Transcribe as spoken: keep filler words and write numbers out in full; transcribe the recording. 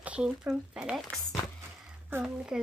Came from FedEx, um, because